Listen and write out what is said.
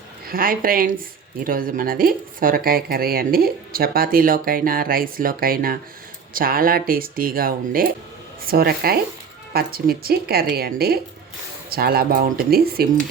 Hi friends, ఈరోజు మనది సొరకాయ కర్రీ అండి. చపాతీలోకైనా రైస్లోకైనా చాలా టేస్టీగా ఉండే సొరకాయ పచ్చిమిర్చి కర్రీ అండి. చాలా బాగుంటుంది.